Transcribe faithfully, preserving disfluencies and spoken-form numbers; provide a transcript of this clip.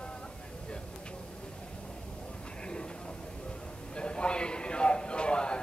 Yeah. At twenty-eight feet off the tow line.